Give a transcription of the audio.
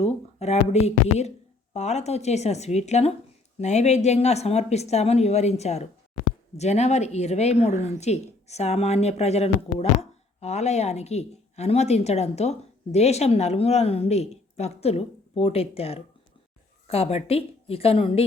రబ్డీ, ఖీర్, పాలతో చేసిన స్వీట్లను నైవేద్యంగా సమర్పిస్తామని వివరించారు. జనవరి 23 నుంచి సామాన్య ప్రజలను కూడా ఆలయానికి అనుమతించడంతో దేశం నలుమూలల నుండి భక్తులు పోటెత్తారు. కాబట్టి ఇక నుండి.